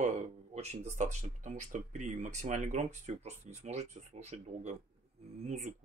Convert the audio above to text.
Очень достаточно, потому что при максимальной громкости вы просто не сможете слушать долго музыку.